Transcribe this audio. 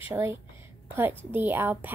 Actually put the alpaca.